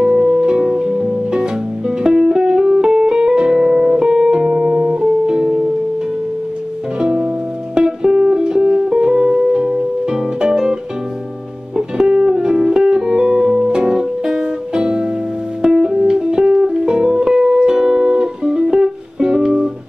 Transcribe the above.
(no speech)